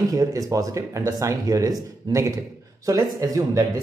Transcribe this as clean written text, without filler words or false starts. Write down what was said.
Here is positive and the sign here is negative. So let's assume that this